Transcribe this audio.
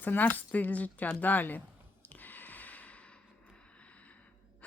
Це наш стиль життя. Далі.